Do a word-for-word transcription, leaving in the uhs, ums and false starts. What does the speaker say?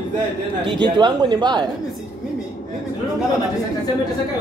Ki- Kichwa yangu ni mbaya. Mimi si mimi mimi kulingana na mimi. Ameteseka.